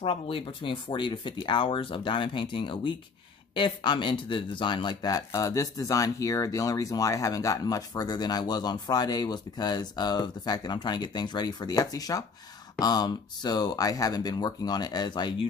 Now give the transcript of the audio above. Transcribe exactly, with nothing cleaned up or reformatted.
Probably between forty to fifty hours of diamond painting a week if I'm into the design like that. Uh, this design here, the only reason why I haven't gotten much further than I was on Friday was because of the fact that I'm trying to get things ready for the Etsy shop. Um, so I haven't been working on it as I usually.